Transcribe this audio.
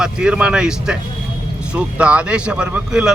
ತೀರ್ಮಾನ ಇಷ್ಟೇ, ಸೂಕ್ತ ಆದೇಶ ಬರಬೇಕು, ಇಲ್ಲ.